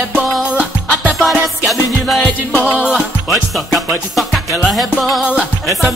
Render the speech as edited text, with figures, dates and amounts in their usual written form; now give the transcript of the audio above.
Rebola, até parece que a menina é de mola. Pode tocar que ela rebola. Essa.